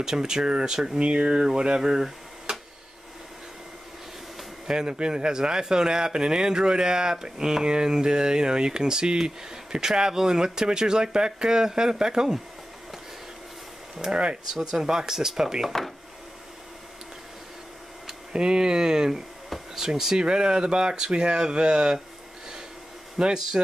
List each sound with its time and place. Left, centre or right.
0.0 s speech: centre
4.6 s speech: centre
14.0 s speech: centre
18.3 s speech: centre
19.5 s a sound: centre
19.9 s speech: centre
23.1 s speech: centre